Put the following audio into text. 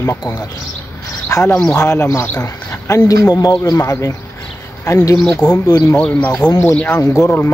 Makko ngal. Haalan mo haala ma kan. Anndin mo mawɓe ma ɓen. Anndin mo ko homɓe woni mawɓe ma, ko hombo woni an gorol.